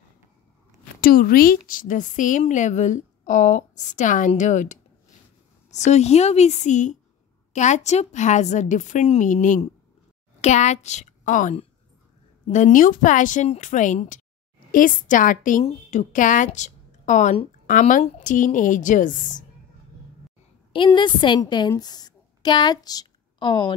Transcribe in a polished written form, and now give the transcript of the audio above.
To reach the same level or standard. So here we see catch up has a different meaning. Catch on. The new fashion trend is starting to catch on among teenagers. In this sentence, catch on.